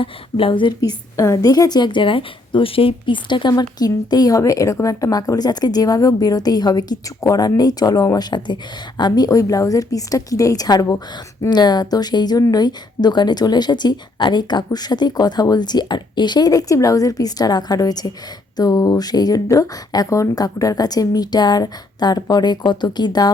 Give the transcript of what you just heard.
ব্লাউজের পিস দেখেছি এক জায়গায়, তো সেই পিসটাকে আমার কিনতেই হবে এরকম একটা মাকে বলেছি আজকে যেভাবে হোক বেরোতেই হবে, কিচ্ছু করার নেই, চলো আমার সাথে, আমি ওই ব্লাউজের পিসটা কিনেই ছাড়বো। তো সেই জন্যই দোকানে চলে এসেছি আর এই কাকুর সাথেই কথা বলছি, আর এসেই দেখছি ব্লাউজের পিসটা রাখা রয়েছে। তো সেই জন্য এখন কাকুটার কাছে মিটার, তারপরে কত কী দাম।